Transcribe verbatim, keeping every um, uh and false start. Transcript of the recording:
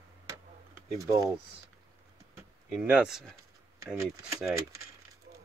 The bolts, the nuts, I need to say.